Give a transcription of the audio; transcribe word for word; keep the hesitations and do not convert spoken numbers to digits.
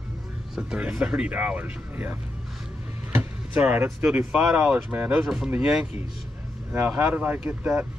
Said thirty. Yeah, thirty dollars. Yeah. It's all right. I'd still do five dollars, man. Those are from the Yankees. Now, how did I get that?